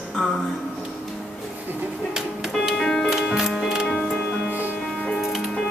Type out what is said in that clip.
On.